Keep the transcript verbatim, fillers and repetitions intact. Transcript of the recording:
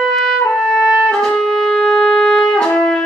(no speech)